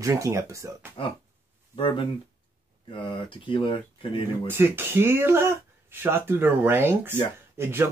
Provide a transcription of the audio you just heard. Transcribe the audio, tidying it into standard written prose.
Drinking episode. Oh, bourbon, tequila, Canadian whiskey. Tequila? Shot through the ranks? Yeah. It jumped.